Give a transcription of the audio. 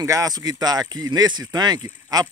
Cangaço que está aqui nesse tanque.